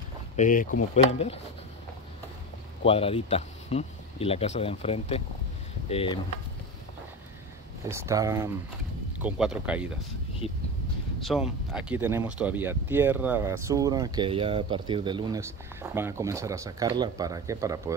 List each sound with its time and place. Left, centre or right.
0.4 s speech: left
2.8 s speech: left
7.8 s speech: centre
11.1 s speech: centre